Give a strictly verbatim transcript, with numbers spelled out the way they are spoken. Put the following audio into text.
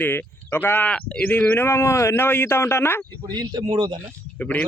ఒక ఇది మినిమం ఎన్నో ఈత ఉంటానా? ఇప్పుడు ఇంత మూడోదన్న. ఇప్పుడు.